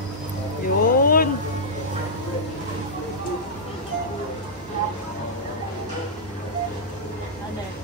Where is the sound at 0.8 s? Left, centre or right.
Left.